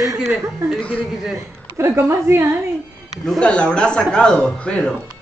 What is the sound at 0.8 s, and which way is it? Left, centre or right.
Speech, centre.